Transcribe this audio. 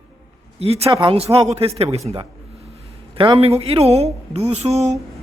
2차 방수하고 테스트 해보겠습니다. 대한민국 1호 누수.